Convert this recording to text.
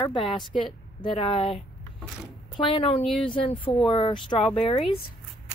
Basket that I plan on using for strawberries.